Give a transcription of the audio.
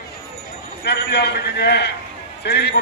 சேஃப்டியா இருந்துக்குங்க. செயின்.